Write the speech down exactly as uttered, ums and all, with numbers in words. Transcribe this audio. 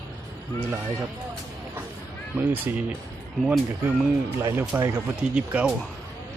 มีหลายครับ มือสีม้วนก็คือมือไหลเรือไฟครับวันที่ยี่สิบเก้า